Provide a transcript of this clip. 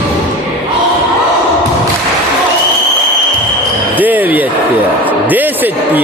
9-5. 10-5.